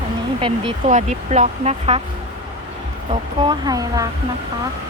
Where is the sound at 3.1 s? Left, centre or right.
Centre.